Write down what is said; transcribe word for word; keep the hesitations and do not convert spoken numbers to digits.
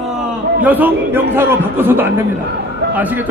여성 명사로 바꿔서도 안 됩니다. 아시겠죠?